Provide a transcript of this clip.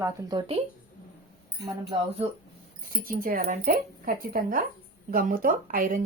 క్లాతులతోటి మనం blouse stitching చేయాలంటే ఖచ్చితంగా గమ్ముతో ఐరన్.